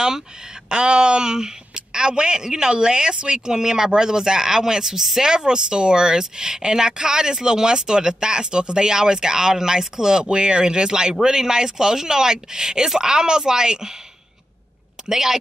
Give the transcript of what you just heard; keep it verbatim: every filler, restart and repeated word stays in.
Um, I went, you know, last week when me and my brother was out, I went to several stores, and I called this little one store the Thought Store because they always got all the nice club wear and just like really nice clothes. You know, like it's almost like they got